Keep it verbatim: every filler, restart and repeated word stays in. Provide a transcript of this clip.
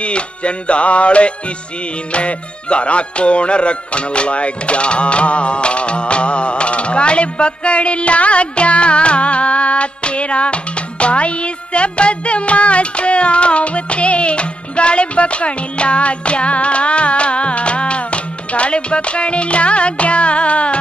चंडाल इसी ने घरा कौन रखण लग गया। गल बकण लाग्या तेरा भाई से बदमाश आवते, गल बकण लाग्या, गल बकण लाग्या।